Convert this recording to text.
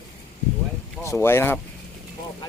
สวยนะครับ